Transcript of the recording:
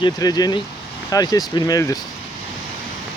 Getireceğini herkes bilmelidir.